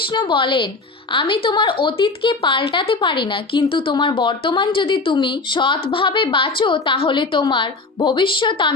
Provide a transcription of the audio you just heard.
কৃষ্ণ বলেন, আমি তোমার অতীতকে পাল্টাতে পারি না, কিন্তু তোমার বর্তমান যদি তুমি সৎভাবে বাঁচো তাহলে তোমার ভবিষ্যৎ।